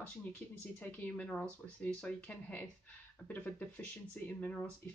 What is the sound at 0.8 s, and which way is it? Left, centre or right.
Speech, left.